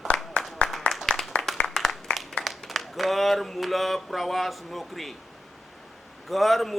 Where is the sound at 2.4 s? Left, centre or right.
Centre.